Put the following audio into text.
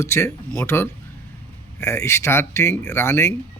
হচ্ছে motor starting running.